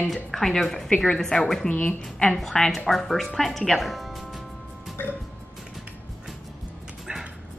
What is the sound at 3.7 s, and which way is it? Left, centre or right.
Music, centre.